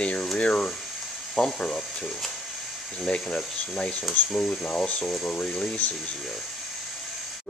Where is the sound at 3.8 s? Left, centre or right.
Centre.